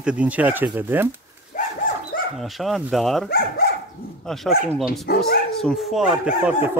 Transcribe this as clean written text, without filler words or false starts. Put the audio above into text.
Din ceea ce vedem, așa, dar, așa cum v-am spus, sunt foarte, foarte, foarte